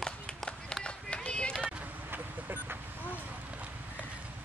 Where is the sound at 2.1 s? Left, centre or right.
Right.